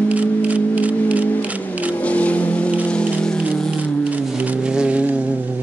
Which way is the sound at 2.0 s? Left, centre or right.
Centre.